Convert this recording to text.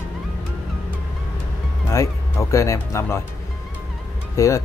Đấy, ok anh em, 5 rồi. Thì là.